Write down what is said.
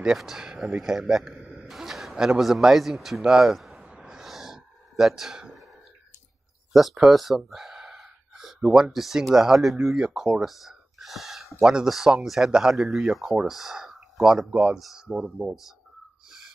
Left and we came back. And it was amazing to know that this person who wanted to sing the Hallelujah chorus, one of the songs had the Hallelujah chorus, God of Gods, Lord of Lords.